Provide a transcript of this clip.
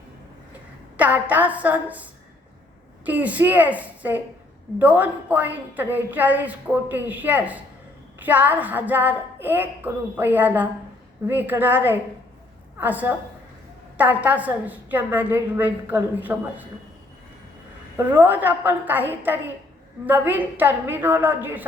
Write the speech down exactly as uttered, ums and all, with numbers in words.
Tata sons T C एसचे दोन point त्रेचाळीस कोटी शेअर्स चार हजार एक रुपयाला विकणार आहे, असं टाटा सन्सच्या मॅनेजमेंटकडून समजलं. रोज आपण काहीतरी नवीन टर्मिनॉलॉजी.